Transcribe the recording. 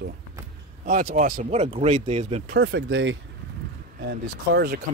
Oh, it's awesome. What a great day. It's been a perfect day. And these cars are coming.